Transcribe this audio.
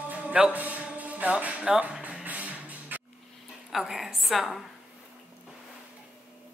Nope. Nope. Nope. Okay, so.